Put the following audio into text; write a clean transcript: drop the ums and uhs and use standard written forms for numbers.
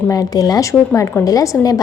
ಮಾಡ್ತಿಲ್ಲ, ಶೂಟ್ ಮಾಡ್ಕೊಂಡಿಲ್ಲ, ಸುಮ್ಮನೆ.